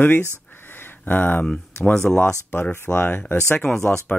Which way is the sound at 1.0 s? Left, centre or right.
Left.